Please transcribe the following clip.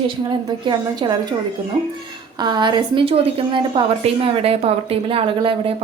വിശേഷങ്ങൾ എന്തൊക്കെയാണെന്ന് ചിലർ ചോദിക്കുന്നു. റെസ്മി ചോദിക്കുന്നതിന്റെ പവർ ടീം എവിടെ, പവർ ടീമിലെ ആളുകൾ എവിടെ,